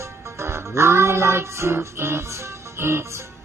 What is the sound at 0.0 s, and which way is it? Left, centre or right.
Music, right.